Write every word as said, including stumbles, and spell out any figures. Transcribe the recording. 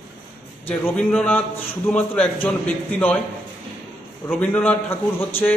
যে রবীন্দ্রনাথ শুধুমাত্র একজন ব্যক্তি নয়, রবীন্দ্রনাথ ঠাকুর হচ্ছে।